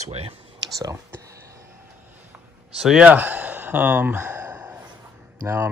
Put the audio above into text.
Way. So yeah, now I'm